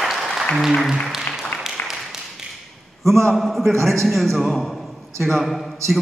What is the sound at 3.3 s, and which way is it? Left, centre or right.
A man's voice, centre.